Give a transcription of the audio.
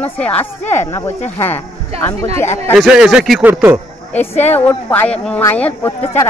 সে আসছে না? বলছে হ্যাঁ। আমি বলছি একটা এসে এসে কি করতো? এসে ওর পায়ে মায়ের অত্যাচার।